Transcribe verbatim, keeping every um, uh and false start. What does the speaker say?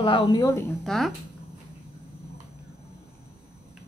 O miolinho, tá?